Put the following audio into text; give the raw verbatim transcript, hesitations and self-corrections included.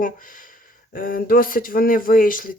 Досить вони вийшли.